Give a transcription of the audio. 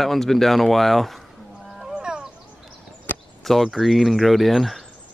That one's been down a while. It's all green and growed in.